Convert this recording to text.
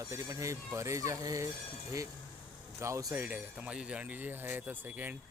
तरी पण हे बरे जे आहे हे गाव साईड आहे. तर माझी जर्नी जी आहे तर सेकंड.